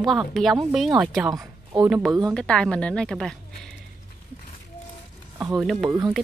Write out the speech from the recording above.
Có hạt giống bí ngòi tròn. Ôi nó bự hơn cái tay mình nữa này các bạn. Ôi nó bự hơn cái.